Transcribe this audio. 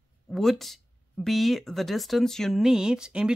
would be the distance you need in